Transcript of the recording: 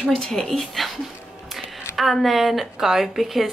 My teeth and then go, because